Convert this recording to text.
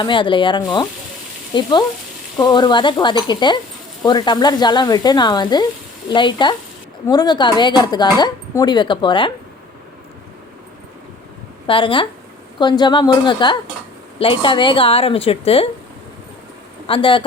அதில் இறங்கும். இப்போது ஒரு வதக்கு வதக்கிட்டு ஒரு டம்ளர் ஜலம் விட்டு நான் வந்து லைட்டாக முருங்கைக்காய் வேகிறதுக்காக மூடி வைக்க போகிறேன். பாருங்கள், கொஞ்சமாக முருங்கைக்காய் லைட்டாக வேக ஆரம்பிச்சுடுத்து. அந்த.